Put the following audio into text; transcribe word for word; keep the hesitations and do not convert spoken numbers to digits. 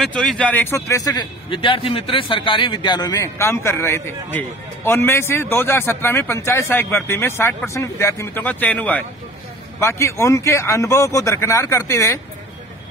चौबीस हजार एक सौ तिरसठ विद्यार्थी मित्र सरकारी विद्यालयों में काम कर रहे थे। जी। उनमें से दो हज़ार सत्रह में पंचायत सहायक भर्ती में साठ परसेंट विद्यार्थी मित्रों का चयन हुआ है। बाकी उनके अनुभव को दरकिनार करते हुए।